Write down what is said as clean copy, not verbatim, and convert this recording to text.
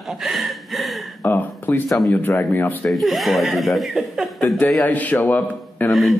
Oh, please tell me you'll drag me off stage before I do that. The day I show up and I'm in